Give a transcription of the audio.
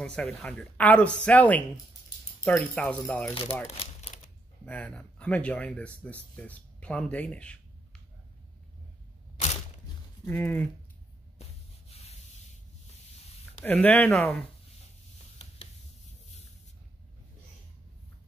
700 out of selling $30,000 of art. Man, I'm enjoying this plum Danish. And then